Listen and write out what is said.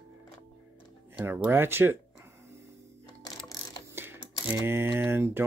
And a ratchet. And don't